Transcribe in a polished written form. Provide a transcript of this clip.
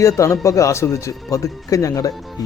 തണുപ്പൊക്കെ ആസ്വദിച്ച് പതുക്കെ ഞങ്ങളുടെ